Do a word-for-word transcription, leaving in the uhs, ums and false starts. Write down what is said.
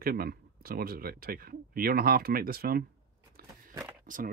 Kidman. So what did it take? A year and a half to make this film? So.